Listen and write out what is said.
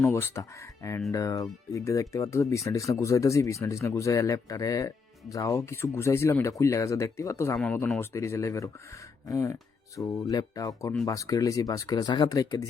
অবস্থা। অ্যান্ড এদিক দিয়ে দেখতে পাচ্ছ বিছনা টিছনা গুছাইতেছি, বিছনা টিছনা গুছাইয়া ল্যাপটারে যাও কিছু গুছাইছিলাম, এটা খুললে গেছে, দেখতে পাচ্ছ আমার মতন অবস্থা হয়েছে লেপেরও। হ্যাঁ, সো ল্যাপটা এখন বাস করে লেছি, বাস করে জায়গাত রেখে দিছি।